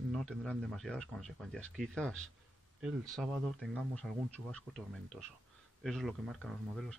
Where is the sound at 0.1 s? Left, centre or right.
Centre.